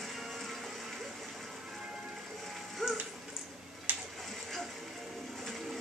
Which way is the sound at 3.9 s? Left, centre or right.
Right.